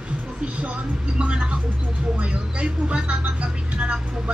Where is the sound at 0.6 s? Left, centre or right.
Right.